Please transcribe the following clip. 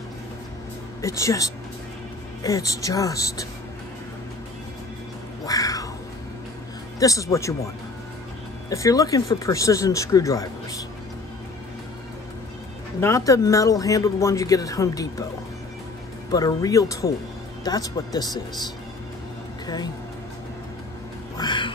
It's just, wow. This is what you want. If you're looking for precision screwdrivers, not the metal handled ones you get at Home Depot, but a real tool. That's what this is. Okay? Wow.